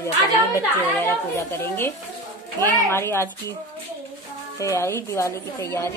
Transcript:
बच्चे वगैरह पूजा करेंगे। ये हमारी आज की तैयारी, दिवाली की तैयारी।